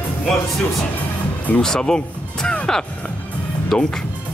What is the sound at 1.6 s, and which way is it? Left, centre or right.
Speech, centre.